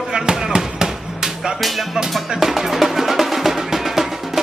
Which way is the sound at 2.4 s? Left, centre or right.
Centre.